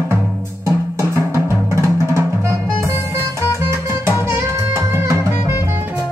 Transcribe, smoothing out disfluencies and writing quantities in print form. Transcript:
(no speech)